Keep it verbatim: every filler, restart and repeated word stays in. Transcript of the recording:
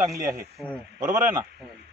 चांगली आहे, बरोबर आहे ना?